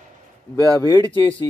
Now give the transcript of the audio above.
వేడి చేసి.